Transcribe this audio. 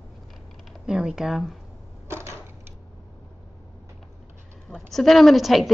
There we go. So then I'm going to take